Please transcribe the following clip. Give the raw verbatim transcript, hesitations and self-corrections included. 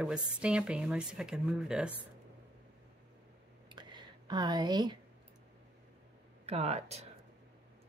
Was stamping, let me see if I can move this. I got